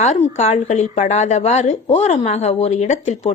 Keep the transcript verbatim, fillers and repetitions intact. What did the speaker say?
யாரும் கால்களில் படாதவாறு ஓரமாக ஒரு இடத்தில்.